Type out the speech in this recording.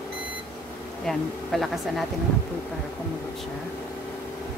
Yan, palakasan natin ang apoy para kumulo siya.